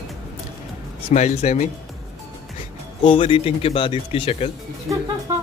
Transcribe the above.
Smile semi, over eating के बाद इसकी शक्ल।